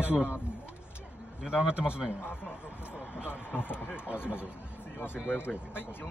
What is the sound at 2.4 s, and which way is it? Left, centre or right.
Speech, left.